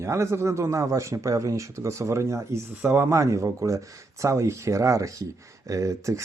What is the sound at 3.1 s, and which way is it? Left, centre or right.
Speech, right.